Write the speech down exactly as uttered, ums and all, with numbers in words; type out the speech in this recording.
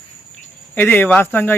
ఇది వాస్తవంగా.